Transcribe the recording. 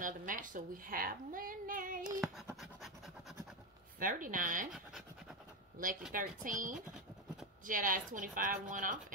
Another match, so we have money. 39, Lucky 13, Jedi's 25, one off,